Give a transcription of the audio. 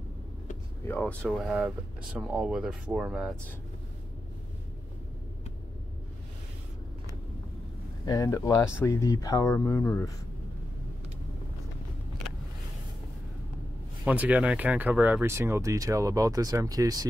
We also have some all-weather floor mats. And lastly, the power moonroof. Once again, I can't cover every single detail about this MKC.